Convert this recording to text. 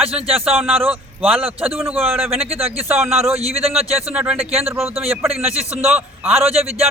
నాశనం చేస్తూ ఉన్నారు. వాళ్ళ చదువును కూడా వెనక్కి తగ్గిస్తూ ఉన్నారు. ఈ విధంగా చేస్తున్నటువంటి కేంద్ర ప్రభుత్వం ఎప్పటికి నశిస్తుందో ఆ రోజే విద్యార్థులు.